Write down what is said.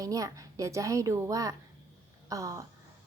เนี่ยเดี๋ยวจะให้ดูว่า